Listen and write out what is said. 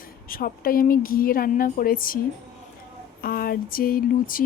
সবটাই আমি ঘিয়ে রান্না করেছি। আর যেই লুচি।